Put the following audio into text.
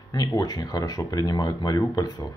Не очень хорошо принимают мариупольцев.